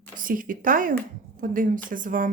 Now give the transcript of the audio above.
Всіх вітаю! Подивимося з вами.